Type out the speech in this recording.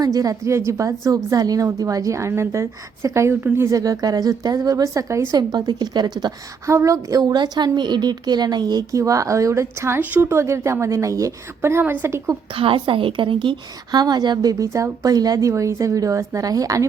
म्हणजे रात्री अजिबात झोप झाली नव्हती माझी आणि नंतर सकाळी उठून हे सगळं करायचं होतं. त्याचबरोबर सकाळी स्वयंपाक देखील करायचा होता. हा व्लॉग एवढा छान मी एडिट केला नाही आहे किंवा एवढं छान शूट वगैरे त्यामध्ये नाही आहे, पण हा माझ्यासाठी खूप खास आहे, कारण की हा माझ्या बेबीचा पहिला दिवाळीचा व्हिडिओ असणार आहे आणि.